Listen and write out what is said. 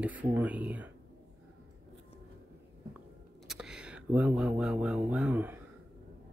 The 4 here. Well, well, well, well, well.